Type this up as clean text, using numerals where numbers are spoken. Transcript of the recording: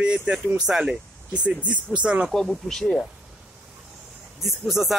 Peye tèt ou yon salè ki se 10 pousan nan kòb ou touche a. 10 pousan sa.